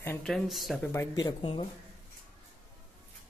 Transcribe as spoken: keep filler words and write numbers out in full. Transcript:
Entrance, यहाँ पे bike भी रखूँगा।